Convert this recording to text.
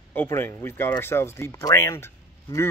Opening, we've got ourselves the brand new